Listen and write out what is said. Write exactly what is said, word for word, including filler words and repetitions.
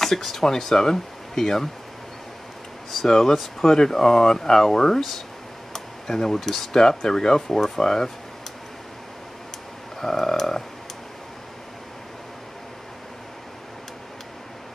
six twenty-seven P M So let's put it on hours, and then we'll do step. There we go, four or five. Uh,